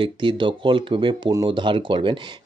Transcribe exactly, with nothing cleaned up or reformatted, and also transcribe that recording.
ব্যক্তির দখল কীভাবে পুনরুদ্ধার করবেন।